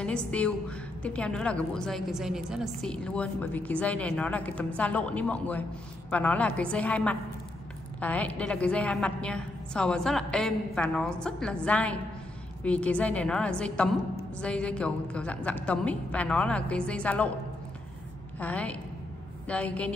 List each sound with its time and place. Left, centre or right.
0.0 s a woman's voice: centre
18.4 s a woman's voice: centre